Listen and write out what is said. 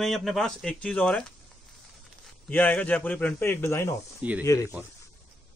में ही अपने पास एक चीज और है, ये आएगा जयपुरी प्रिंट पे एक डिजाइन और। ये देखिए।